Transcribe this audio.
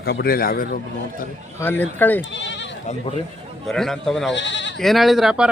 ಕಬಡ್ಡಿಯಲ್ಲಿ ಯಾವ್ಯಾವ ಒಬ್ರು ನೋಡ್ತಾರೆ. ಅಲ್ಲಿ ನಿಂತ್ಕೊಳ್ಳಿ. ಅಂದ್ಬಿಡ್ರಿ, ಬರೋಣ ಅಂತವ ನಾವು. ಏನು ಹೇಳಿದ್ರಿ ವ್ಯಾಪಾರ?